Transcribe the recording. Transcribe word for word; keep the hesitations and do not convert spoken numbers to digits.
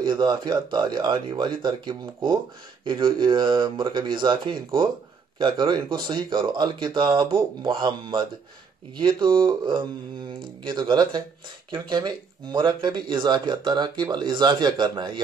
इज़ाफ़ी अत्ताली, आने वाली तरकीबों को, ये जो मुरक्कब इज़ाफ़ी, इनको क्या करो, इनको सही करो। अल किताब मोहम्मद, ये तो ये तो गलत है क्योंकि हमें मुरक्कब इज़ाफ़िया, तरकीब अल इज़ाफ़िया करना है।